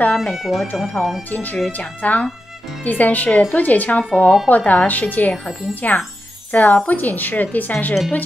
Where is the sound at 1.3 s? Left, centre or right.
Left.